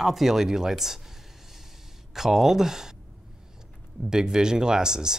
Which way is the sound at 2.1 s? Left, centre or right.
Centre.